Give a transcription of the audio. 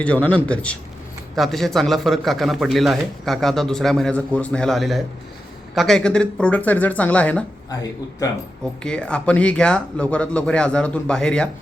जेवणानंतरची. तर अतिशय चांगला फरक काकांना पडलेला आहे. काका आता दुसऱ्या महिन्याचा कोर्स न्यायला आलेला आहे. काका, एकंदरीत प्रोडक्टचा रिझल्ट चांगला आहे ना? आहे, उत्तम. ओके, आपणही घ्या, लवकरात लवकर या आजारातून बाहेर या.